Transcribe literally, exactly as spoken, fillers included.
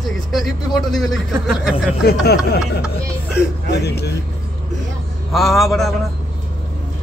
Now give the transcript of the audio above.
इतनी फोटो नहीं मिलेगी। हाँ हाँ बना बना।